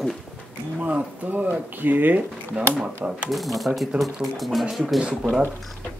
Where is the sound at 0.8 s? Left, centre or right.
Right.